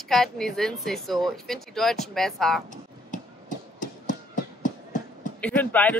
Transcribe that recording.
Die sind's nicht so. Ich finde die Deutschen besser. Ich finde beide.